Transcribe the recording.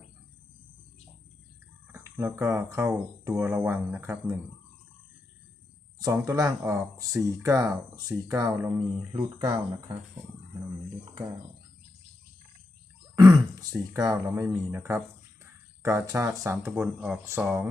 แล้วก็เข้าตัวระวังนะครับ 1 2 ตัวล่างออก 4 9 4 9 เรามีรูด 9 นะครับผมเรามีรูด 9 4 9 เราไม่มีนะครับ กาชาติ 3 ตัวบนออก